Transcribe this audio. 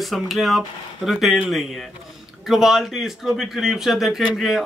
समझें आप, रिटेल नहीं है। क्वालिटी इसको भी करीब से देखेंगे।